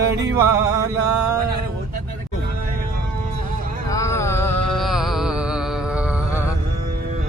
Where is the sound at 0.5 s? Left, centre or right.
Centre.